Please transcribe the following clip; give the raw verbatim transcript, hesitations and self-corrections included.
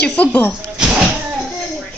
Your football.